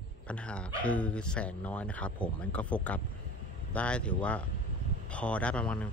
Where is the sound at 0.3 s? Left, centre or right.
Centre.